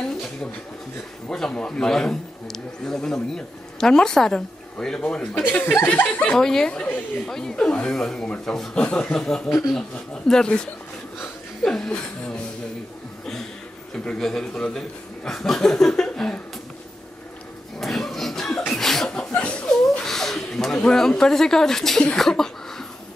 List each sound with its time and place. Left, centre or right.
1.3 s a woman's voice: centre
6.3 s a woman's voice: centre
13.9 s a woman's voice: centre
17.7 s a sound: centre
18.7 s chuckle: centre
20.0 s a sound: centre